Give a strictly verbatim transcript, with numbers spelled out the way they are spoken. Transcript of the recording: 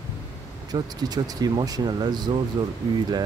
Cho'tki cho'tki mashinalar, zo'r zo'r uylar.